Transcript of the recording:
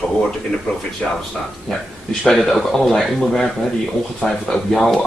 Gehoord in de Provinciale Staten. Ja, nu spelen er ook allerlei onderwerpen, hè, die ongetwijfeld ook jou